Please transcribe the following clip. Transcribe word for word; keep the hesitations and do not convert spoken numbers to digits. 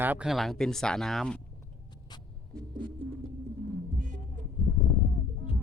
ครับข้างหลังเป็นสระน้ำ